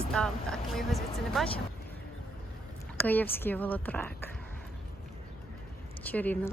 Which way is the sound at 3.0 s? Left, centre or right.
Centre.